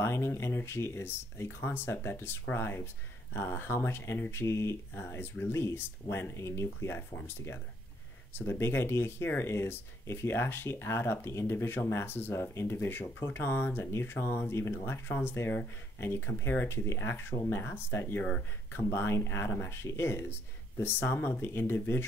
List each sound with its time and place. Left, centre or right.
0.0 s speech: left